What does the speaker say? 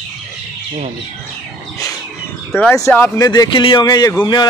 तो गाइस आपने देख ही लिए होंगे ये घूमने वाला।